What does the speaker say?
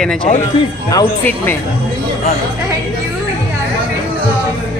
कहना चाहिए आउटफिट में? Thank you.